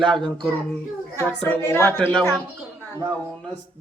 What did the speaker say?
लागण करून ट्रॅक्टर वाट लावूनच.